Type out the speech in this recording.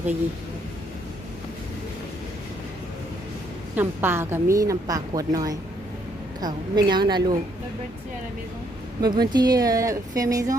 Riz น้ำปลาก็มีน้ำปลาขวดน้อยเขาแม่นยังนะลูก Bubble tea à la maison. Bubble tea fait maison.